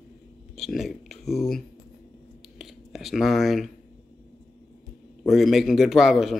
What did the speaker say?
It's -2. That's 9. We're making good progress right